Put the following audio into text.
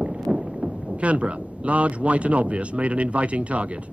Canberra, large, white and obvious, made an inviting target.